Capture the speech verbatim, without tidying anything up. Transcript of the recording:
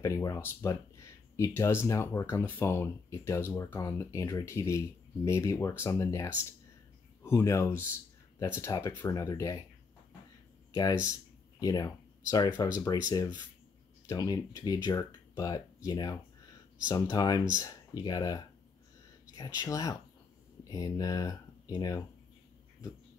Anywhere else. But it does not work on the phone. It does work on Android T V. Maybe it works on the Nest. Who knows? That's a topic for another day. Guys, you know, sorry if I was abrasive. Don't mean to be a jerk, but, you know, sometimes you gotta, you gotta chill out and, uh, you know,